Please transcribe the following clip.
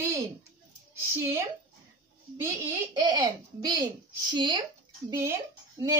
বিন, শিম, BEAN, বিন, শিম, বিন।